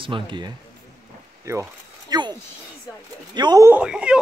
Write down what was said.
Monkey, eh? Yo. Yo. Yo. Yo.